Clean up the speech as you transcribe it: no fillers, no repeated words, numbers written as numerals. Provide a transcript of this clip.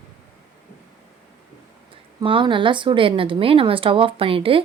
மாவு நல்லா சூடேறினதுமே நம்ம ஸ்டவ் ஆஃப் பண்ணிவிட்டு.